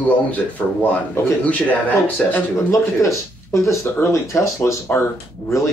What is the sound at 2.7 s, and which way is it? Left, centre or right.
Speech, left.